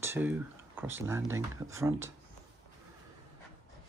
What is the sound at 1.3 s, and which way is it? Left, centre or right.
Speech, centre.